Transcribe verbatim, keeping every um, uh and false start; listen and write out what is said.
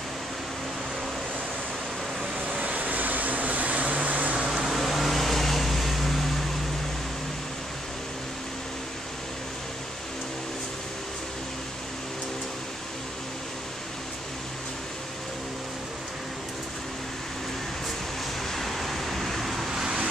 (no speech)